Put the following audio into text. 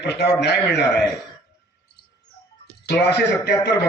प्रश्नावर न्याय मिळणार आहे. 1677.